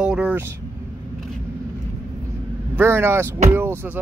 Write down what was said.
Holders. Very nice wheels, as I